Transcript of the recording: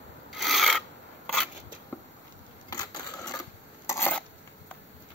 (no speech)